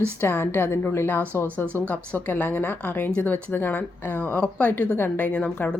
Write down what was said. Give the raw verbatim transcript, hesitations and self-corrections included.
Stand, അതിന്റെ ഉള്ളിൽ ആ സോസേഴ്സും കപ്സും ഒക്കെ എല്ലാം അങ്ങനെ അറേഞ്ച് ചെയ്ത് വെച്ചത് കാണാൻ ഉറപ്പായിട്ടും ഇത് കണ്ടു കഴിഞ്ഞാൽ നമുക്ക് അവിടെ.